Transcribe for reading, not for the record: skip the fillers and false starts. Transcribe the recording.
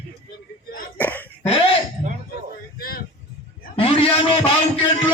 હે, યુરિયાનો ભાવ કેટલો?